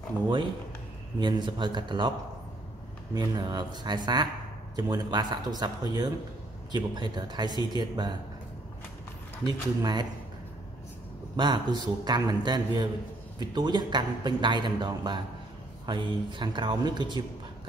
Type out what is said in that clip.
មួយមានសៀវភៅកាតាឡុកមានខ្សែសាកជាមួយនឹងក្បាលសាកទូរស័ព្ទរបស់យើងជាប្រភេទ Type C ទៀតបាទនេះគឺម៉ែត្របាទគឺស្រួលកាន់មែនតើវាទូចកាន់ពេញដៃតែម្ដងបាទហើយខាងក្រោមនេះគឺជា